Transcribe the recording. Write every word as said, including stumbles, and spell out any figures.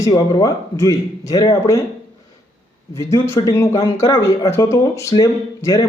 વાપરવા જોઈએ. જ્યારે આપણે વિદ્યુત ફિટિંગનું કામ કરાવીએ અથવા તો સ્લેબ જ્યારે.